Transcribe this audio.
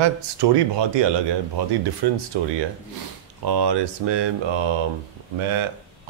story बहुत ही अलग है, बहुत ही डिफरेंट स्टोरी है और इसमें मैं